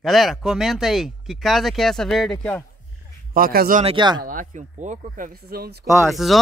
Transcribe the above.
Galera, comenta aí, que casa que é essa verde aqui, ó. Ó a casona aqui, ó. Falar aqui um pouco, pra ver se vocês vão descobrir. Ó, vocês vão